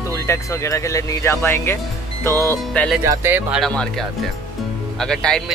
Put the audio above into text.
Toll tax वगैरह के लिए नहीं जा पाएंगे, तो पहले जाते हैं, भाड़ा मार के आते हैं। अगर टाइम।